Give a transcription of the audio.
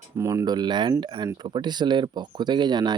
Mondal land and property সেলের পক্ষ থেকে জানাই।